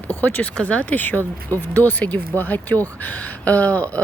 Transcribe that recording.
Хочу сказати, що в досить в багатьох.